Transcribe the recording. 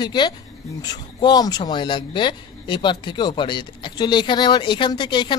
থেকে কম সময় লাগবে এপার থেকে ওপারে যেতে। অ্যাকচুয়ালি এখানে আবার এখান থেকে এখানে।